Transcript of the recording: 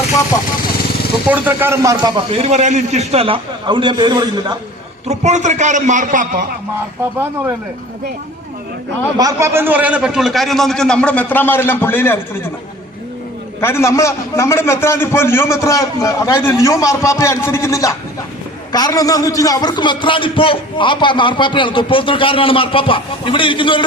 മാർപ്പാപ്പ, തൃപ്പൂണിത്തുറക്കാരൻ മാർപ്പാപ്പ, പേര് പറയാൻ എനിക്കിഷ്ടമല്ല, അതുകൊണ്ട് ഞാൻ പേര് പറയുന്നില്ല. തൃപ്പൂണിത്തുറക്കാരൻ മാർപ്പാപ്പ, മാർപ്പാപ്പ എന്ന് പറയാനേ പറ്റുള്ളൂ. കാര്യം എന്താണെന്ന് വെച്ചാൽ നമ്മുടെ മെത്രാന്മാരെല്ലാം പുള്ളിയെ അനുസരിക്കുന്നത്. കാര്യം നമ്മുടെ മെത്രാൻ ഇപ്പോൾ ലിയോ മെത്രാ, അതായത് ലിയോ മാർപ്പാപ്പയെ അനുസരിക്കുന്നില്ല. കാരണം എന്താണെന്ന് വെച്ച് കഴിഞ്ഞാൽ അവർക്ക് മെത്രാൻ ഇപ്പോ ആ മാർപ്പാപ്പയാണ്, തൃപ്പൂണിത്തുറക്കാരനാണ് മാർപ്പാപ്പ. ഇവിടെ ഇരിക്കുന്നവരുടെ.